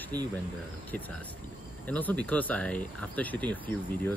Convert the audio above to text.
Especially when the kids are asleep. And also because after shooting a few videos,